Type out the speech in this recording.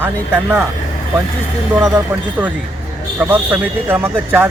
आणि त्यांना 25/3/2025 रोजी प्रभाग समिती क्रमांक 4.